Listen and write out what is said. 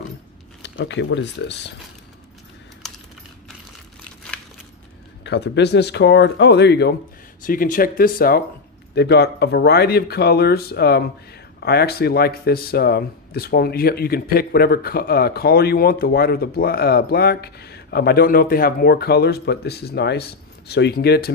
Okay, what is this? Got their business card. Oh, there you go. So you can check this out. They've got a variety of colors. I actually like this one. You can pick whatever color you want, the white or the black. I don't know if they have more colors, but this is nice. So you can get it to